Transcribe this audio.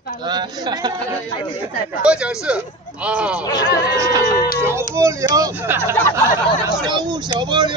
得奖是啊，小波流，商务小波流。